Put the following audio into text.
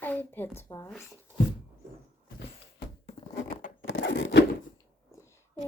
iPad var.